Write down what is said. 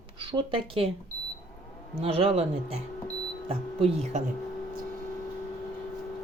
Що таке? Нажала не те. Так, поїхали.